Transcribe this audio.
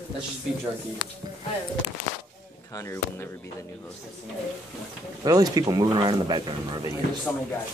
That's just beef jerky. Connor will never be the new host. Look at all these people moving around in the background in our videos. There's so many guys.